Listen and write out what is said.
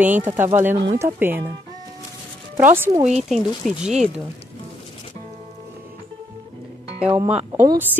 Tá valendo muito a pena. Próximo item do pedido é uma